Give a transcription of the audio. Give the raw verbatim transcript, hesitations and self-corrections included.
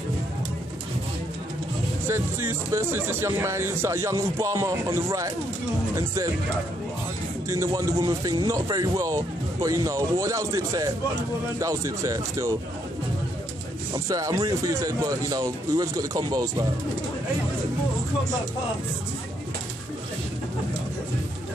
Said Zeus versus this young man, he's like young Obama on the right, and said doing the Wonder Woman thing, not very well, but you know, well, that was Dipset. That was Dipset still. I'm sorry, I'm rooting for you, Zed, but you know, whoever's got the combos, like. Mortal Kombat past.